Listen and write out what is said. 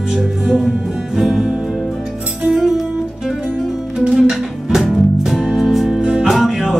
Przed wojną. A miała.